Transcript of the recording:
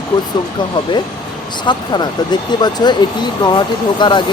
Coach সংখ্যা হবে 7খানা। তো দেখতেই পাচ্ছ এটি নৈহাটি ঢোকার আগে।